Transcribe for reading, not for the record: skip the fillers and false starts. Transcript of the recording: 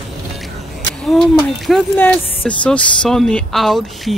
Oh my goodness, it's so sunny out here.